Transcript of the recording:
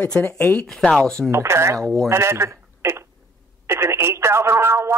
It's an 8,000 mile warranty. And it's an 8,000 mile warranty?